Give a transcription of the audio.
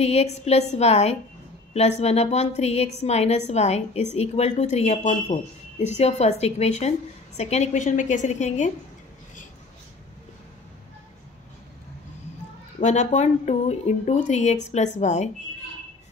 3x plus y plus 1 upon 3x minus y is equal to 3 upon 4. This is your first equation. Second equation में कैसे लिखेंगे? 1 upon 2 into 3x plus y.